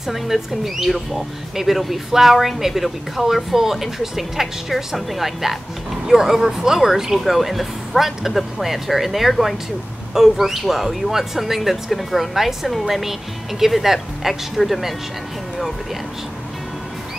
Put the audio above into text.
Something that's going to be beautiful. Maybe it'll be flowering, maybe it'll be colorful, interesting texture, something like that. Your overflowers will go in the front of the planter and they are going to overflow. You want something that's going to grow nice and limmy and give it that extra dimension hanging over the edge.